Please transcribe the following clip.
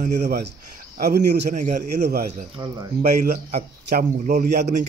L'élevage, avenir u Sénégal élevage la. Mbay la ak càmm, loolu yàgg nañ.